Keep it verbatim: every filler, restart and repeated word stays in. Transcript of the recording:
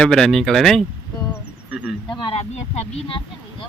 જબરા નીકળે નહીં. તો તમારા બે બીના છે ને.